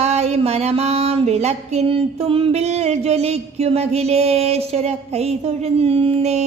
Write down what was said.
മനമാം വിളക്കിൻ തുമ്പിൽ ജ്വലിക്കുമഖിലേശ്വര കൈതൊഴുന്നേ.